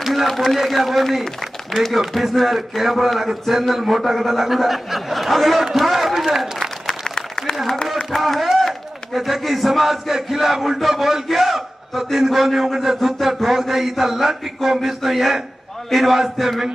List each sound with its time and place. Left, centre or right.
0.0 s a sound: centre
0.4 s a man's voice: centre
6.9 s applause: centre
8.2 s a man's voice: centre